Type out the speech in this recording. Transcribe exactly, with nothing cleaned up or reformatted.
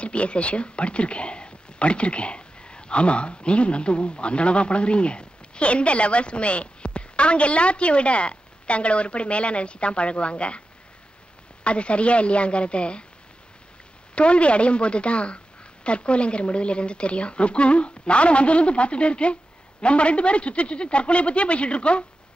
படிச்சிருப்பியா சேஷு? படிச்சிருக்கேன் படிச்சிருக்கேன். ஆமா, நீயும் நந்துவும் அந்த அளவா பழகுறீங்க? எந்த லவர்ஸுமே அவங்க எல்லாத்தையும் விட தங்களை ஒருபடி மேல நினைச்சு தான் பழகுவாங்க. அது சரியா இல்லையாங்கிறது தோல்வி அடையும் போதுதான் தற்கொலைங்கிற முடிவிலிருந்து தெரியும். ருக்கு, நானும் வந்ததுல இருந்து பார்த்துட்டே இருக்கேன். நம்ம ரெண்டு பேரும் சுத்தி சுத்தி தற்கொலை பத்தியே பேசிட்டு இருக்கோம்.